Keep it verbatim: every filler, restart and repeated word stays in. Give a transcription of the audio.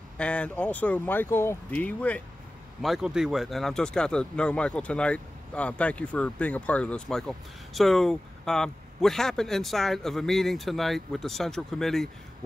And also Michael DeWitt. Michael DeWitt. And I've just got to know Michael tonight. Uh, thank you for being a part of this, Michael. So um, what happened inside of a meeting tonight with the Central Committee?